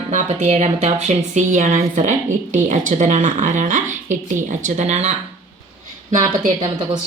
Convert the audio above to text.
47-ാമത്തെ option C ആണ് answer, ഇട്ടി അച്യുതനാണ്. ആരാണ്? ഇട്ടി അച്യുതനാണ്. 48-ാമത്തെ question.